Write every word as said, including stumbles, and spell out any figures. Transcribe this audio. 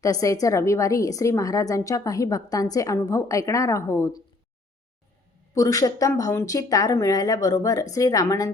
तसेच रविवारी श्री महाराजांच्या काही भक्तांचे अनुभव ऐकणार आहोत. पुरुषोत्तम भाऊंची तार मिळाल्याबरोबर श्री रामानंद.